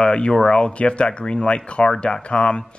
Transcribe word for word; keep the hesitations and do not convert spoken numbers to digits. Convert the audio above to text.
U R L, gift dot greenlight card dot com.